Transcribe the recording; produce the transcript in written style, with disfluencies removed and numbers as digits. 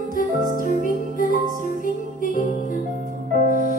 The story measuring the effort.